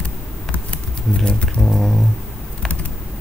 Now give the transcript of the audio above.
Data.